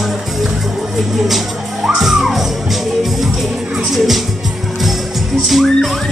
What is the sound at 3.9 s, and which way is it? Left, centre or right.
Music, centre.